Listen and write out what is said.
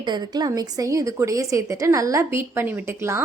இருக்குல்ல மிக்ஸையும் இது கூடயே சேர்த்துட்டு நல்லா பீட் பண்ணி விட்டுக்கலாம்.